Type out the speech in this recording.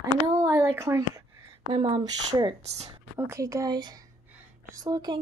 I know I like wearing my mom's shirts. Okay, guys, just looking.